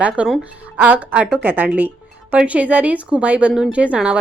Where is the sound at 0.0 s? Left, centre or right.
Centre.